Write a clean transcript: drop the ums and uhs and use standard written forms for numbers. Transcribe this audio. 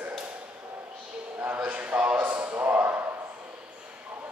Not unless you follow us, the dog.